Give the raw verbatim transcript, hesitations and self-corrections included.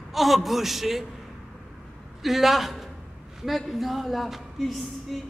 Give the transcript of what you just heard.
Embauché, là, maintenant, là, ici.